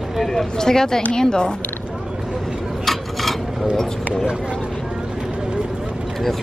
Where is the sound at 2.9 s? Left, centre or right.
Centre.